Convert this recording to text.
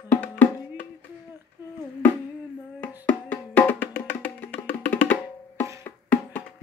Alita.